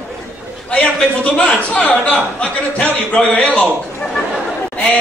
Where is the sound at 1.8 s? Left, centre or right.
Centre.